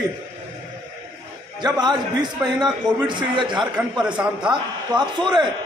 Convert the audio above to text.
जब आज 20 महीना कोविड से यह झारखंड परेशान था तो आप सो रहे।